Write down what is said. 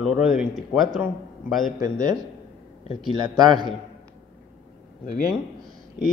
Oro de 24 va a depender el quilataje. Muy bien. Y